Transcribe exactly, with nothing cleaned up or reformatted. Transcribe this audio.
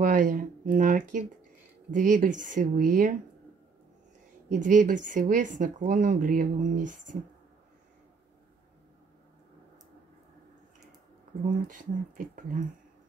Накид, две лицевые и две лицевые с наклоном влево вместе. Кромочная петля.